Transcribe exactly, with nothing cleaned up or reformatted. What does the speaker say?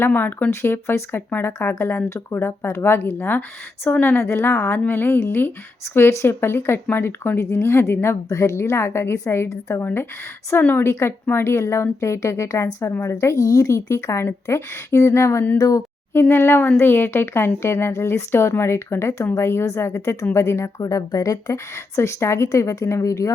ಮಾಡ್ಕೊಂಡು shape wise cut ಮಾಡೋಕ್ಕಾಗಲ್ಲ ಅಂದರೂ ಕೂಡ ಪರವಾಗಿಲ್ಲ. ಸೊ ನಾನು ಅದೆಲ್ಲ ಆದಮೇಲೆ ಇಲ್ಲಿ ಸ್ಕ್ವೇರ್ ಶೇಪಲ್ಲಿ ಕಟ್ ಮಾಡಿ ಇಟ್ಕೊಂಡಿದ್ದೀನಿ. ಅದನ್ನು ಬರಲಿಲ್ಲ, ಹಾಗಾಗಿ ಸೈಡ್ ತೊಗೊಂಡೆ. ಸೊ ನೋಡಿ, ಕಟ್ ಮಾಡಿ ಎಲ್ಲ ಒಂದು ಪ್ಲೇಟಿಗೆ ಟ್ರಾನ್ಸ್ಫರ್ ಮಾಡಿದ್ರೆ ಈ ರೀತಿ ಕಾಣುತ್ತೆ. ಇದನ್ನು ಒಂದು ಇದನ್ನೆಲ್ಲ ಒಂದು ಏರ್ ಟೈಟ್ ಕಂಟೈನರಲ್ಲಿ ಸ್ಟೋರ್ ಮಾಡಿ ಇಟ್ಕೊಂಡ್ರೆ ತುಂಬ ಯೂಸ್ ಆಗುತ್ತೆ, ತುಂಬ ದಿನ ಕೂಡ ಬರುತ್ತೆ. ಸೊ ಇಷ್ಟ ಆಗಿತ್ತು ಇವತ್ತಿನ ವೀಡಿಯೋ.